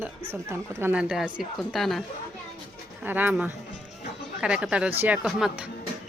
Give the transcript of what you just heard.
ಸುಲ್ತಾನ್ ಕುತ್ಕೊಂಡನ್ರಿ, ಆಸಿಫ್ ಕುಂತಾನ ಆರಾಮ. ಕರೆಕತ್ತಾಡ ಯಾಕೋ ಮತ್ತೆ.